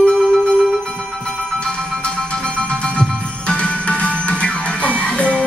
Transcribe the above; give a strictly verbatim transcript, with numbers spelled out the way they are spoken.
Hello.